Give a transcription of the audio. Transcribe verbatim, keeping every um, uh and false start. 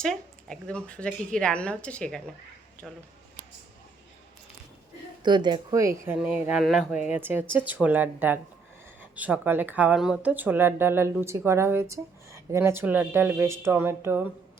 একদম সোজা কী কী রান্না হচ্ছে সেখানে চলো। তো দেখো এখানে রান্না হয়ে গেছে হচ্ছে ছোলার ডাল। সকালে খাওয়ার মতো ছোলার ডাল আর লুচি করা হয়েছে। এখানে ছোলার ডাল বেশ টমেটো।